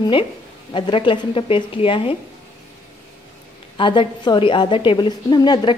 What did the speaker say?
हमने अदरक लहसुन का पेस्ट लिया है, आधा टेबल स्पून हमने अदरक।